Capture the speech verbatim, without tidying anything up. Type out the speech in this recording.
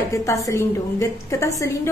Getah selindung. Getah selindung.